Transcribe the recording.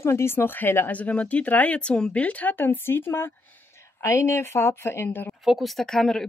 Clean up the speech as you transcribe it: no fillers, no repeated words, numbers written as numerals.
Man die ist noch heller. Also wenn man die drei jetzt so im Bild hat, dann sieht man eine Farbveränderung. Fokus der Kamera.